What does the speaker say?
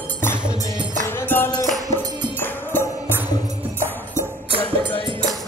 जिसने तेरे नाल छੱਡ गई।